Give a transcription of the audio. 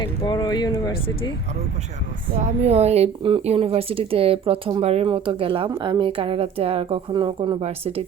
বড় ইউনিভার্সিটি। তো আমিও এই ইউনিভার্সিটিতে প্রথমবারের মতো গেলাম। আমি কানাডাতে আর কখনো কোনো ভার্সিটিতে।